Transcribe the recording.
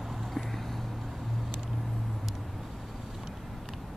(no speech)